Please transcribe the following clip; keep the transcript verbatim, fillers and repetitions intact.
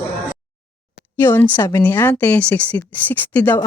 Yun, sabi ni ate, sixty, sixty daw.